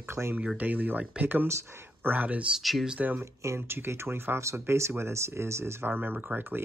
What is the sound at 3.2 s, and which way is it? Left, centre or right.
Speech, right.